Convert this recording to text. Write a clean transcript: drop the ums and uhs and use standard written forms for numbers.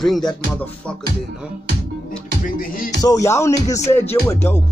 Bring that motherfucker then, huh? Bring the heat. So y'all niggas said you were dope.